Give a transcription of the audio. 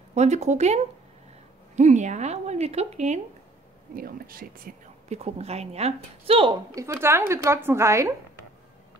Wollen wir gucken? Ja, wollen wir gucken? Ja, mein Schätzchen. Wir gucken rein, ja? So, ich würde sagen, wir glotzen rein.